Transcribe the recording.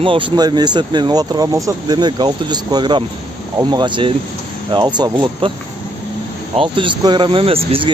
Мына ушундай эсеп менен ала турган болсок, демек, 600 килограмм алмага чейин алса болот да. 600 килограмм эмес, бизге.